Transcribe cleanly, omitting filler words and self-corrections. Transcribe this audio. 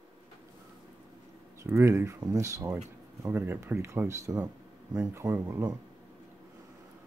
So really, from this side, I'm going to get pretty close to that main coil, but look.